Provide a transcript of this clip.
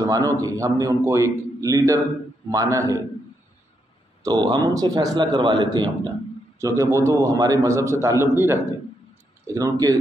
मुसलमानों की, हमने उनको एक लीडर माना है, तो हम उनसे फ़ैसला करवा लेते हैं अपना, क्योंकि वो तो हमारे मज़हब से ताल्लुक़ नहीं रखते, लेकिन उनके।